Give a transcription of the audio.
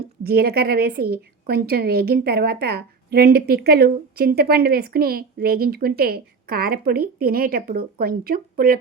జీలకర్ర వేసి కొంచెం వేగిన తర్వాత 2 పిక్కలు చింతపండు వేసుకుని వేగించుకుంటే కారపొడి తినేటప్పుడు కొంచెం పుల్ల.